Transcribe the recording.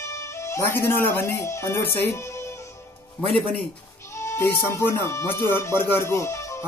राखिदिनु होला भन्ने अनुरोधसहित मैले पनि त्यही सम्पूर्ण मजदुर वर्गहरूको।